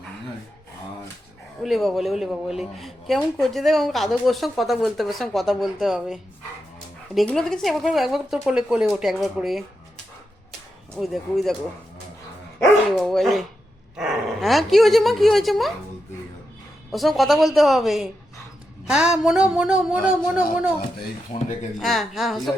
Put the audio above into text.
আচ্ছা। ওলে বাবা, ওলে বাবা, ওলে কেমন করছে দেখো। আমাকে আদর, ওর সঙ্গে কথা বলতে হবে, ওর সঙ্গে কথা বলতে হবে। রেগুলার দেখেছি, একবার করে, একবার তোর কোলে কোলে ওঠে একবার করে। ওই দেখো, ওই দেখো, ওলে বাবা ওলে। হ্যাঁ, কি হয়েছে মা, কি হয়েছে মা? ওর সঙ্গে কথা বলতে হবে। হ্যাঁ, মনো মনো মনো মনো মনো। আচ্ছা, এই ফোন রেখে দিই। হ্যাঁ।